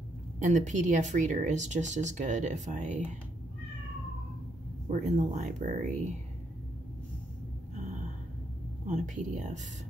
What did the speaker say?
And the PDF reader is just as good if I were in the library on a PDF.